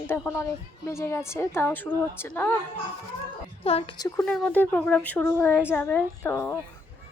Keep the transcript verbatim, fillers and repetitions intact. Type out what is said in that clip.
এখন অনেক বেজে গেছে, তাও শুরু হচ্ছে না। তো আর কিছুক্ষণের মধ্যেই প্রোগ্রাম শুরু হয়ে যাবে। তো।